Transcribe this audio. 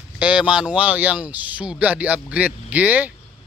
E manual yang sudah di-upgrade G.